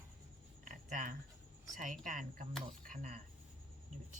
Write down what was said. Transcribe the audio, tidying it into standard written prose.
อาจจะใช้การกำหนดขนาด อยู่